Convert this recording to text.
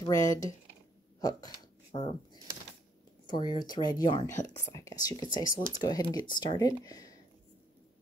Thread hook, or for your thread yarn hooks, I guess you could say. So let's go ahead and get started.